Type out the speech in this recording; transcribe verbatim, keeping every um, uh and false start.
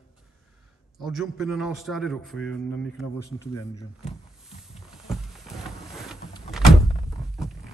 I'll jump in and I'll start it up for you, and then you can have a listen to the engine.